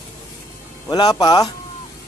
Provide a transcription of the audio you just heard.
Wala pa?